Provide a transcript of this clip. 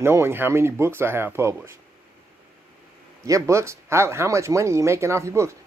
Knowing how many books I have published. Your books? How much money you making off your books?